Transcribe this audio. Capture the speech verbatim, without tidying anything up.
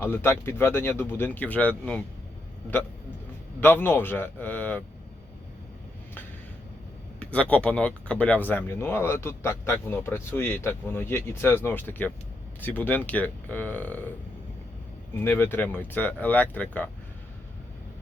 Але так підведення до будинків вже, ну, да- давно вже е, закопано кабеля в землі. Ну, але тут так, так воно працює і так воно є. І це, знову ж таки, ці будинки е, не витримують. Це електрика.